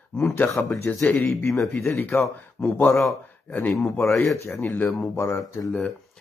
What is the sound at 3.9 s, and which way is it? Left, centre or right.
Speech, left.